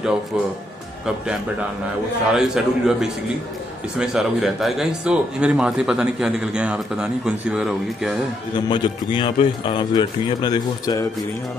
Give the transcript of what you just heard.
Of कब time पे डालना है, वो सारा शेड्यूल जो है बेसिकली इसमें सारा कुछ रहता है गाइस। तो ये मेरी माथे पता नहीं क्या निकल गया है यहाँ पे, पता नहीं फुंसी वगैरह हो गई क्या है। अम्मा जग चुकी है यहाँ पे, आराम से बैठी हुई है अपना, देखो चाय पी रही है।